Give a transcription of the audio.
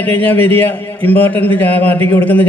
കഴിഞ്ഞാൽ വലിയ ഇമ്പോർട്ടന്റ് ചായ പാർട്ടിക്ക് കൊടുക്കുന്ന.